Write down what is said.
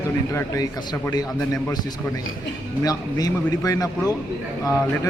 Interact అయ్యి, కష్టపడి అందరి నెంబర్స్ తీసుకొని, మేము విడిపోయినప్పుడు లెటర్.